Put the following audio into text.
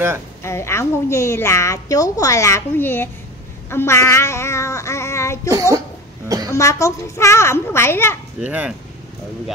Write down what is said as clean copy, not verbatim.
Ừ, ổng cũng như là chú coi là cũng như ông bà chú út, ông bà con thứ sáu, ổng thứ bảy đó. Vậy ha.